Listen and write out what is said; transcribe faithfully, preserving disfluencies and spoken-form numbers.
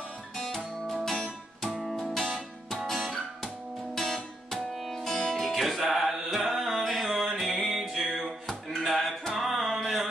Because I love you, I need you, and I promise.